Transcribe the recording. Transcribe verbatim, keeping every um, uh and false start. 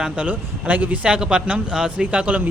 ప్రాంతాలు, అలాగే విశాఖపట్నం, శ్రీకాకుళం.